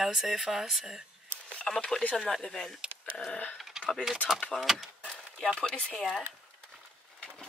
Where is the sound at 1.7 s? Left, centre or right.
Centre.